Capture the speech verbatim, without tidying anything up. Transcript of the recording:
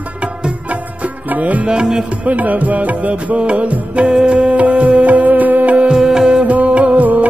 لیلا مې خپله وه د بل دی.